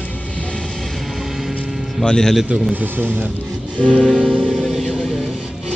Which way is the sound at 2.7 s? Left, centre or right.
Right.